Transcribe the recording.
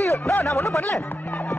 நான் ஒண்ணும் பண்ணல.